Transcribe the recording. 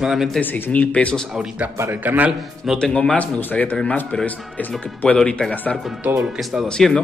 Aproximadamente 6,000 pesos ahorita para el canal. No tengo más, me gustaría tener más, pero es lo que puedo ahorita gastar con todo lo que he estado haciendo.